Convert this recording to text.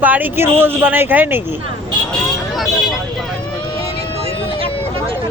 বাড়ি কি রোজ বানাই খায় নাকি?